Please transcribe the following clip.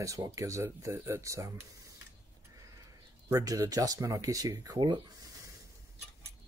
That's what gives it its rigid adjustment, I guess you could call it.